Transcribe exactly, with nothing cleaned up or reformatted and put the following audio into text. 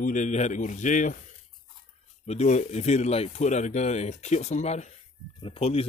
We had to go to jail. But doing if he'd like put out a gun and killed somebody, the police.